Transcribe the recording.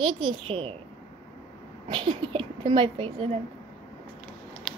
My face in them.